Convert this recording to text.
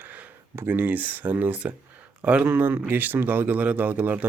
Bugün iyiyiz. Her neyse. Ardından geçtim dalgalara. Dalgalardan.